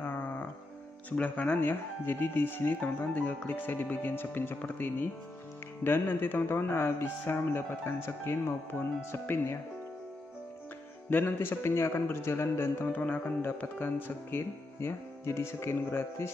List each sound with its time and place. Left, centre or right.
0.0 s music: left
1.1 s speech: left
11.1 s speech: left
12.9 s speech: left
14.8 s speech: left